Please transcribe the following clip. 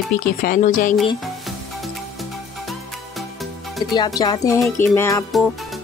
के फ़ैन हो जाएंगे। यदि आप चाहते हैं कि मैं आपको